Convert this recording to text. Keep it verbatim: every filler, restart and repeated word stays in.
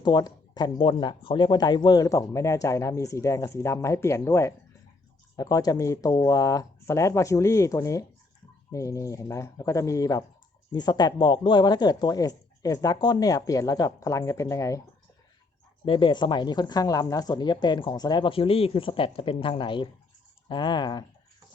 ตัวแผ่นบนอ่ะเขาเรียกว่า driver หรือเปล่าผมไม่แน่ใจนะ มีสีแดงกับสีดำมาให้เปลี่ยนด้วย แล้วก็จะมีตัว Slash Valkyrie ตัวนี้ นี่นี่เห็นไหมแล้วก็จะมีแบบมี stat บอกด้วยว่าถ้าเกิดตัว Ace Ace Dragon เนี่ยเปลี่ยนแล้วจะพลังจะเป็นยังไง เบเบดสมัยนี้ค่อนข้างล้ำนะ ส่วนนี้จะเป็นของ Slash Valkyrie คือ stat จะเป็นทางไหน อ่า